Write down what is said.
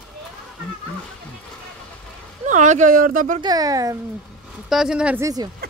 No, es que yo ahorita porque estoy haciendo ejercicio.